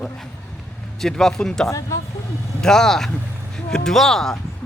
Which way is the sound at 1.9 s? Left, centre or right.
Left.